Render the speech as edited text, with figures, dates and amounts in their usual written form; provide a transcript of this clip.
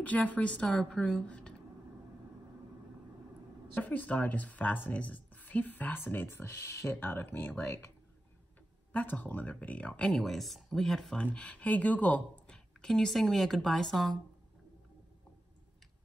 Jeffree Star approved. Jeffree Star just fascinates the shit out of me. Like, that's a whole nother video. Anyways, we had fun. Hey Google, can you sing me a goodbye song?